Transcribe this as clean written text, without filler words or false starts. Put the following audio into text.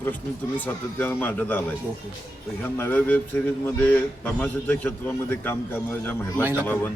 प्रश्न तुम्ही सातत्यानं मांडत आलाय, तर ह्या नव्या वेब सिरीजमध्ये तमाशाच्या क्षेत्रामध्ये काम करणाऱ्या ज्या महिला कलावंत.